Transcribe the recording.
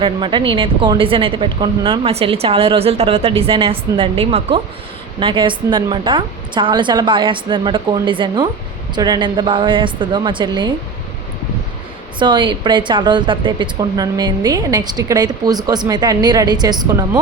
అనమాట. నేనైతే cone design అయితే పెట్టుకుంటున్నాను. మా చెల్లి చాలా రోజుల తర్వాత డిజైన్ వేస్తుందండి, నాకు వేస్తుంది అనమాట. చాలా చాలా బాగా వేస్తుంది అనమాట కోన్ డిజైన్. చూడండి ఎంత బాగా వేస్తుందో మా చెల్లి. సో ఇప్పుడైతే చాలా రోజుల తర్వాత వేయించుకుంటున్నాను మెహందీ. నెక్స్ట్ ఇక్కడైతే పూజ కోసం అయితే అన్నీ రెడీ చేసుకున్నాము.